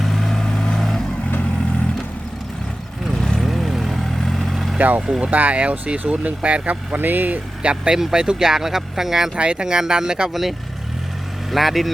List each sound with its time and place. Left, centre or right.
0.0 s vehicle: centre
3.2 s vehicle: centre
3.4 s vehicle: centre
4.1 s vehicle: centre
4.5 s vehicle: centre
4.8 s speech: right
6.9 s speech: right
7.6 s speech: right
7.9 s speech: centre
8.2 s speech: right
8.4 s speech: centre
9.3 s speech: right
11.5 s speech: centre